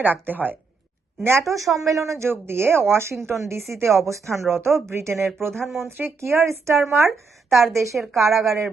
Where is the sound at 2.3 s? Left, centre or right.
Right.